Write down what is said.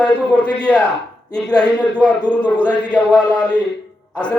করতে গিয়া ইব্রাহিমের দোয়া দুরুদ বোঝাইতে গিয়া ওয়ালা আলী আছে।